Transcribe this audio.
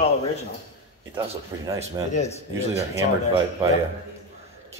All original. It does look pretty nice, man. It is. Usually they're hammered by.